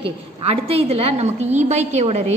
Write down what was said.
அடுத்த இதில் நமக்கு இ பை கேவோட.